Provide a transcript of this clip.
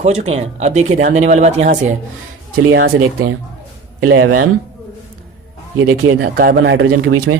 हो चुके हैं। अब देखिए ध्यान देने वाली बात यहाँ से है, चलिए यहाँ से देखते हैं। 11, ये देखिए कार्बन हाइड्रोजन के बीच में।